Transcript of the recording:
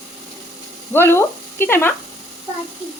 গোলু কি চাই মা?